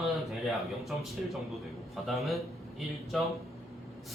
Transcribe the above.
대략 0.7 정도 되고 바닥은 1.